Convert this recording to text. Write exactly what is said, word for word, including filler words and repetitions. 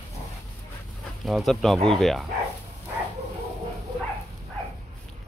Nó rất là vui vẻ.